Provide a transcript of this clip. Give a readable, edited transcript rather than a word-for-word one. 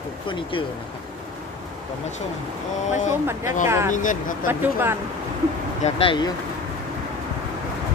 พวกเฟอร์นิเจอร์นะครับ ก็มาชม มาชมบรรยากาศ แต่ว่าบ่มีเงินครับ ปัจจุบัน อยากได้อยู่